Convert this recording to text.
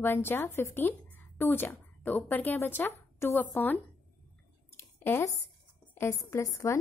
1 जा 15, 2 जा, तो ऊपर क्या बचा 2 upon s, s plus 1।